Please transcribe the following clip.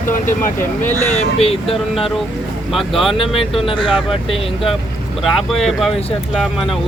మాకు MLA, MP ఇద్దరు ఉన్నారు, మాకు గవర్నమెంట్ ఉన్నది కాబట్టి ఇంకా రాబోయే భవిష్యత్తులో మన.